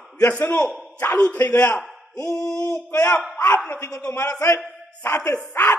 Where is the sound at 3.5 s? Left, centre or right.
Left.